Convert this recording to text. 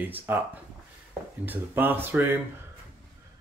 Leads up into the bathroom.